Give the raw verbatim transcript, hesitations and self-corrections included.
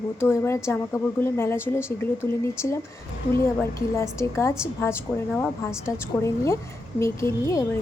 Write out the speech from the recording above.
তো এবার জামা কাপড়গুলো মেলা ছিল, সেগুলো তুলে নিচ্ছিলাম। তুলে আবার কি লাস্টে কাজ ভাঁজ করে নেওয়া, ভাঁজ টাজ করে নিয়ে মেয়েকে নিয়ে এবার।